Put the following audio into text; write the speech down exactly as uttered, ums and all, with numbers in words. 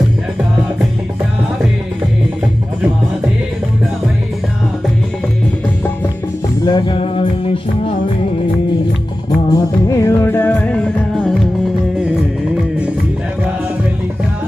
శిలగా వెలిచావే, మా దేవుడవైనావే. శిలగా వెలిచావే, మా దేవుడవైనావే. శిలగా వెలిచావే.